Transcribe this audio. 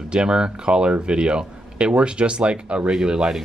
Dimmer, color, video. It works just like a regular lighting.